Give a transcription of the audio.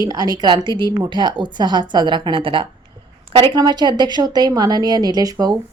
आणि क्रांती दिन मोठ्या उत्साहात साजरा करण्यात आला. कार्यक्रमाचे अध्यक्ष होते माननीय निलेश भाऊ.